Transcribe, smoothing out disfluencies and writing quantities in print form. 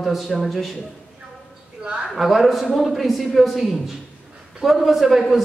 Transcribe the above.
Então se chama de Oshita. Agora o segundo princípio é o seguinte: quando você vai cozinhar